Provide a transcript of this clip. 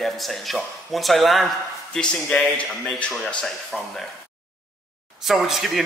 Devastating shot. Once I land, disengage and make sure you're safe from there. So we'll just give you